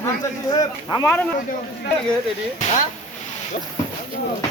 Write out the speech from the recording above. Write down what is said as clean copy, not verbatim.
আমার।